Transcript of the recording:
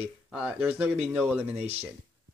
There's not gonna be no elimination.